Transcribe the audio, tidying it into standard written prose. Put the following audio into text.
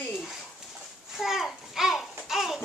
4, 8, 8.